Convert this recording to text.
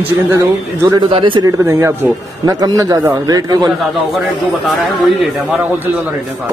के अंदर जो रेट बता रहे हैं इसी रेट पे देंगे आपको, ना कम ना ज्यादा। रेट की ज़्यादा होगा, रेट जो बता रहे हैं वही रेट है हमारा, होलसेल वाला रेट है।